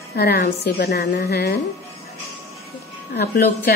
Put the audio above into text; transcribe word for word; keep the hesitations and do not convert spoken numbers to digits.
आराम से बनाना है। आप लोग।